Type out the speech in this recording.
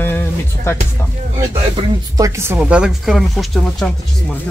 Мицотакис там. Ами дай при Мицотакиса, ма дай да го вкараме в още една чанта, че смърди.